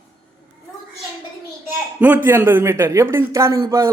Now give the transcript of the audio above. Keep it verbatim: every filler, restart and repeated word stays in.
நூற்றி எண்பது மீட்டர். நூற்றி எண்பது மீட்டர். எப்படின்னு காமிங்க பார்க்கலாம்.